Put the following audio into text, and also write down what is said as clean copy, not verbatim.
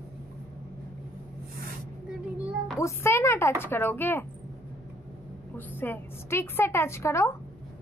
उससे ना टच करोगे, उससे स्टिक से टच करो।